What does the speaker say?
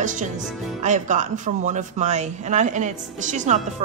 Questions I have gotten from one of my, and it's, she's not the first.